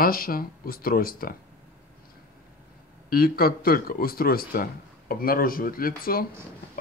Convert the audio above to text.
Наше устройство. И как только устройство обнаруживает лицо,